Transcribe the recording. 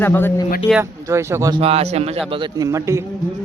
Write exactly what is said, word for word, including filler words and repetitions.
ભગતની મઢી જોઈ શકો છો, આ છે મજા ભગતની મઢી.